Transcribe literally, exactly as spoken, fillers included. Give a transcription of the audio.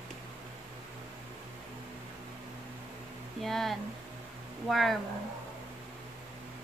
Yan. Warm.